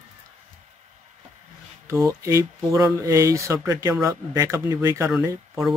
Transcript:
তো এই সফটওয়্যারটি আমরা ব্যাকআপ নিব এই কারণে।